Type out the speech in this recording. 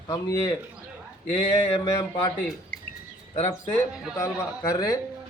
हम ये AIMIM party तरफ से मुतालबा कर रहे।